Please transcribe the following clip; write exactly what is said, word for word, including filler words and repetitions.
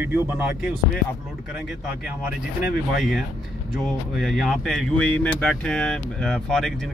Video बना के उस पर अपलोड करेंगे, ताकि हमारे जितने भी भाई हैं जो यहाँ पे U A E में बैठे हैं, फारिग जिन।